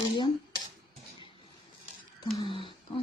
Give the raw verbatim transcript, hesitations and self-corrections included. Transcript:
Так.